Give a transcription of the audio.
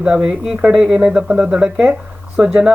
ಇದಾವೆ. ಈ ಕಡೆ ಏನಾಯ್ತಪ್ಪ ಅಂದ್ರೆ ದಡಕ್ಕೆ ಸೊ ಜನ.